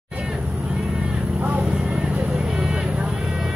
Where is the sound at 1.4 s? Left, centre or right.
Right.